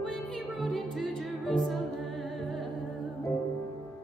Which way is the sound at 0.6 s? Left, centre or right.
Centre.